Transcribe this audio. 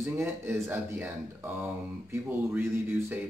Using it is at the end. People really do say